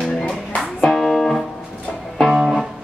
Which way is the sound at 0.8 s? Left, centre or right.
Centre.